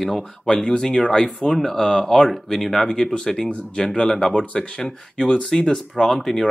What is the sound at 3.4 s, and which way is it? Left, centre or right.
Speech, left.